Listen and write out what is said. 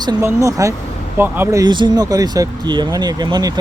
બંધ ન થાય, પણ આપણે યુઝિંગ ન કરી શકીએ. માનીએ કે મની.